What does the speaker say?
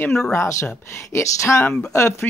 To rise up. It's time for